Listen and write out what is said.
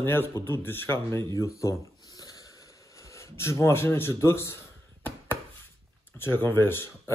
Njerëz, po du diçka me ju thonë. Që po ma shihni që duks, që e kom vesh.